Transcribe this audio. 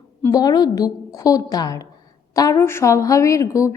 বড় দুঃখ তার। তারও স্বভাবের গভীর।